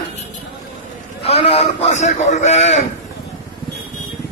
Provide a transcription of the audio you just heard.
থানার পাশে করবেন।